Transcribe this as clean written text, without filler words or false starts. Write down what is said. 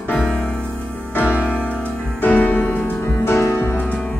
(no speech)